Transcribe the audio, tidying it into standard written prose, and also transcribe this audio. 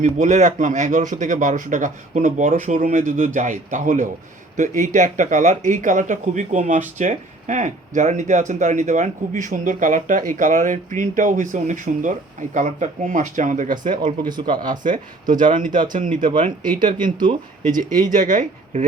আমি বলে রাখলাম 1100 থেকে 1200 টাকা কোনো বড় শোরুমে যদি যাই তাহলেও। তো এইটা একটা কালার, এই কালারটা খুবই কম আসছে। হ্যাঁ, যারা নিতে আছেন তারা নিতে পারেন, খুবই সুন্দর কালারটা। এই কালারের প্রিন্টটাও হয়েছে অনেক সুন্দর। এই কালারটা কম আসছে আমাদের কাছে, অল্প কিছু আছে। তো যারা নিতে আছেন নিতে পারেন। এইটার কিন্তু এই যে এই জায়গায়।